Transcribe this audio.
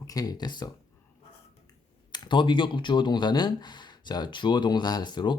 오케이, 됐어. 더 비교급 주어 동사는 자, 주어 동사 할수록.